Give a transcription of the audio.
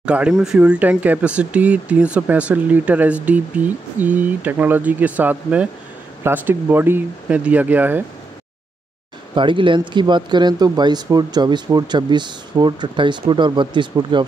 गाड़ी में fuel tank capacity 365 litre HDPE technology के साथ में प्लास्टिक बॉडी में दिया गया है। गाड़ी की लेंथ की बात करें तो 22 foot, 24 foot, 26 foot, 28 foot और 32 फुट के।